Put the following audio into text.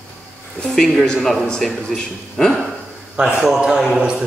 The fingers are not in the same position. Huh? I thought I was the